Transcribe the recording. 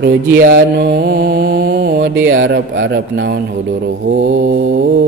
Rujianu diarep-arep naon huduruhu.